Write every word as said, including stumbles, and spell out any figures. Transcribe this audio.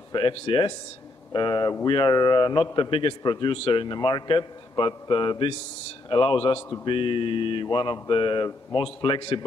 F C S. Uh, we are uh, not the biggest producer in the market, but uh, this allows us to be one of the most flexible.